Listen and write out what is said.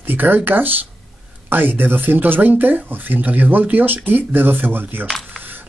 Dicroicas, hay de 220 o 110 voltios y de 12 voltios.